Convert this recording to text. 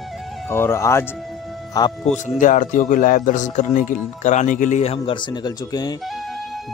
और आज आपको संध्या आरतियों के लाइव दर्शन कराने के लिए हम घर से निकल चुके हैं।